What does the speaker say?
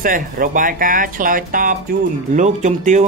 សេសរបាយការណ៍ឆ្លើយតបជូនលោកជំទាវ។